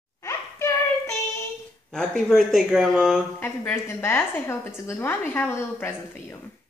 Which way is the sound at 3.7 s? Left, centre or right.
Left.